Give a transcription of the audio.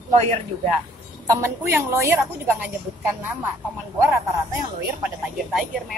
Lawyer juga. Temenku yang lawyer, aku juga nggak nyebutkan nama. Temen gue rata-rata yang lawyer pada tajir-tajir.